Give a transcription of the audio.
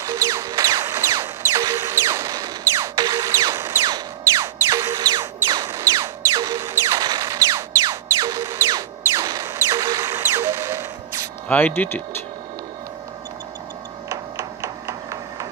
I did it.